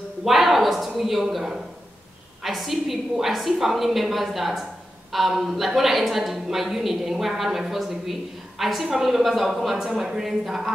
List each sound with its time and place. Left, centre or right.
0.2 s a woman's voice: centre